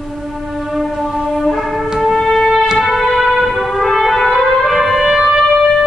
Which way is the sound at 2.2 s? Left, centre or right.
Centre.